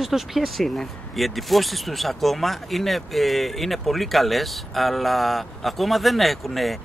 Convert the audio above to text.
Τους ποιες είναι; Οι εντυπώσεις τους ακόμα είναι πολύ καλές, αλλά ακόμα δεν έχουν.